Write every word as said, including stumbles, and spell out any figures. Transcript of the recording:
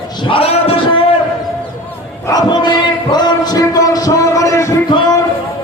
সারা দেশের প্রাথমিক প্রধান শিক্ষক, সহকারী শিক্ষক।